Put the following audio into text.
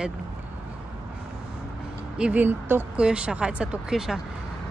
Even Tokyo siya, kahit sa Tokyo siya.